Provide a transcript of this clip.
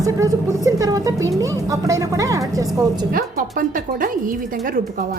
మరుసటి రోజు పులిసిన తర్వాత పిండి అప్పుడైనా కూడా యాడ్ చేసుకోవచ్చు. పప్పు అంతా కూడా ఈ విధంగా రుబ్బుకోవాలి.